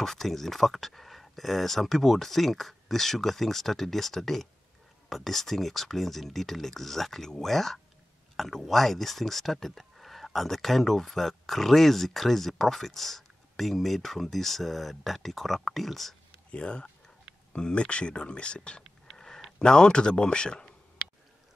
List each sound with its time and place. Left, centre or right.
0.0 s speech: centre
16.5 s speech: centre
19.0 s a sound: centre
19.6 s speech: centre